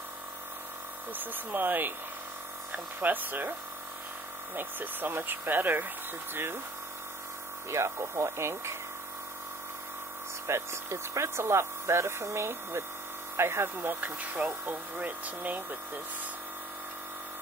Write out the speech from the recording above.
This is my compressor. Makes it so much better to do the alcohol ink. It spreads a lot better for me. I have more control over it to me with this.